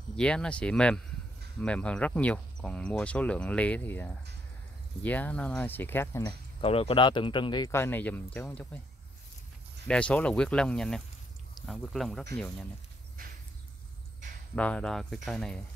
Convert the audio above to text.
Giá nó sẽ mềm, mềm hơn rất nhiều. Còn mua số lượng lẻ thì giá nó sẽ khác nha anh em. Cậu có đo tượng trưng cái cây này giùm cháu một chút đi. Đa số là quyết long nha anh em. Đó, quyết long rất nhiều nha anh em. Đo cái cây này.